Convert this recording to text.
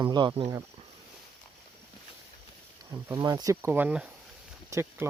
รอบหนึ่งครับ ประมาณ 10 กว่าวันนะ เช็คร